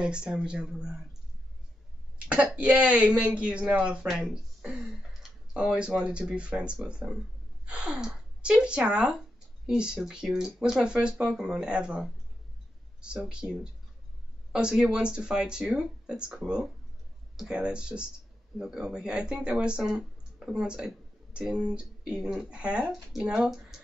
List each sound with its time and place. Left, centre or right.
0.0 s speech: centre
2.1 s speech: centre
13.2 s speech: centre